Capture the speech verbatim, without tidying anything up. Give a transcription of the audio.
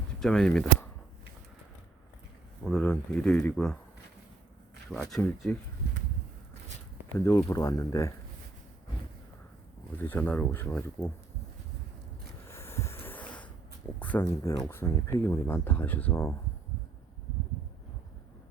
집자맨입니다. 오늘은 일요일이고요. 지금 아침 일찍 견적을 보러 왔는데 어제 전화를 오셔가지고 옥상인데 옥상에 폐기물이 많다 하셔서.